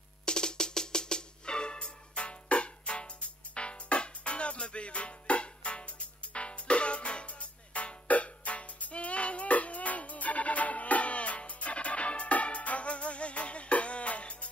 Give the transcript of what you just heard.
Love me, baby. Love me.